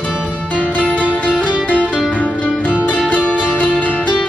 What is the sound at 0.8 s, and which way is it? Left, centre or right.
Music, right.